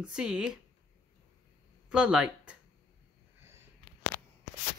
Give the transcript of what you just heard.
See floodlight.